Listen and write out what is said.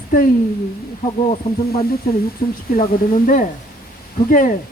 SK하고 삼성반도체를 육성시키려고 그러는데 그게